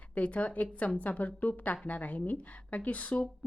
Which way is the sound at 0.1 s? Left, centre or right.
Left.